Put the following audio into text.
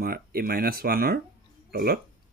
এই মাইনাছ ওৱানৰ তলত।